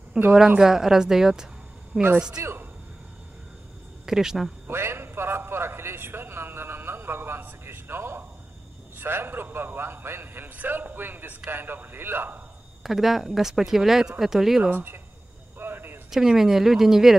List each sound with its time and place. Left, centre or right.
0.2 s speech: centre
1.9 s a man's voice: right
4.0 s speech: centre
4.6 s a sound: right
12.8 s speech: centre
14.7 s speech: right
15.6 s a sound: right
16.1 s speech: centre